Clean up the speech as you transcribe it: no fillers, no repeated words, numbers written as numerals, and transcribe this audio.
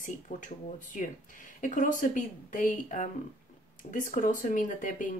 Deceitful towards you. It could also be this could also mean that they're being